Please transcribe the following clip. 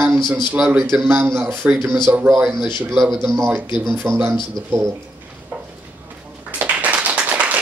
Hands and slowly demand that our freedom is our right and they should lower the might given from land to the poor.